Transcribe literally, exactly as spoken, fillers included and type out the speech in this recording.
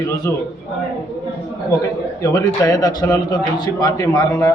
ఈరోజు ఒక ఎవరి దయదక్షణలతో గెలిచి పార్టీ మారిన.